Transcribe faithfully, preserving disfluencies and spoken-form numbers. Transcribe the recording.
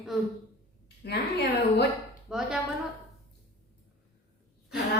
อืม ยังอย่ามาโอ๊ย บ่จ้าบ่เนาะ.